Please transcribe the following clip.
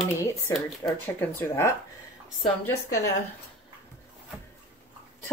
Meats or chickens or that. So I'm just gonna